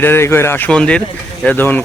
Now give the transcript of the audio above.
এটা রাস মন্দির। এ দেখুন।